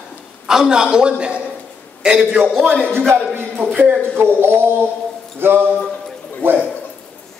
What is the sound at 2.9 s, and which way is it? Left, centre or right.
Speech, right.